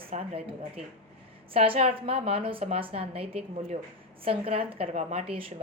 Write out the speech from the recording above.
સ્થાન રહેતું નથી. સાચા અર્થમાં માનવ સમાજના નૈતિક મૂલ્યો સંક્રાંત કરવા માટે શ્રીમદ.